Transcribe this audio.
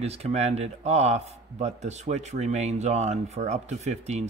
Is commanded off, but the switch remains on for up to 15